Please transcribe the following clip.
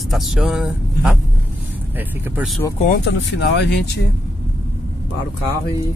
Estaciona, tá? Aí fica por sua conta, no final a gente para o carro e.